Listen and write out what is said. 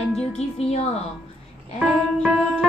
And you give me all, and you.